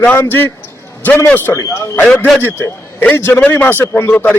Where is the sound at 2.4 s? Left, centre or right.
Left.